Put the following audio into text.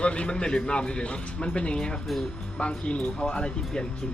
วันนี้มันไม่เล่นน้ำเฉยๆเนาะ มันเป็นอย่างนี้ครับคือบางทีหนูเขาอะไรที่เปลี่ยนกลิ่น